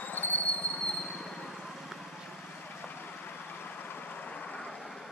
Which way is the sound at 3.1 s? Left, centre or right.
Left.